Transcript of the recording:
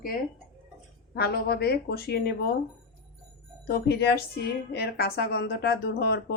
ভালোভাবে কষিয়ে নেব। তো ফিরে আসছি এর কাঁচা গন্ধটা দূর হওয়ার পর।